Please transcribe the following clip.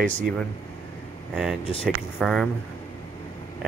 Even, and just hit confirm.